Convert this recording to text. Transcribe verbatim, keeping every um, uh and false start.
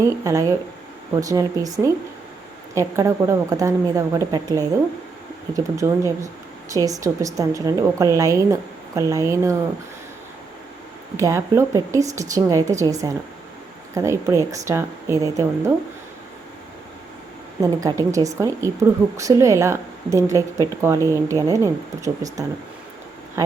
అలాగే ఒరిజినల్ పీస్ని ఎక్కడ కూడా ఒకదాని మీద ఒకటి పెట్టలేదు. మీకు ఇప్పుడు జూమ్ చేసి చూపిస్తాను చూడండి. ఒక లైన్ ఒక లైన్ గ్యాప్లో పెట్టి స్టిచ్చింగ్ అయితే చేశాను కదా. ఇప్పుడు ఎక్స్ట్రా ఏదైతే ఉందో దాన్ని కటింగ్ చేసుకొని ఇప్పుడు హుక్స్లు ఎలా దీంట్లోకి పెట్టుకోవాలి ఏంటి అనేది నేను ఇప్పుడు చూపిస్తాను.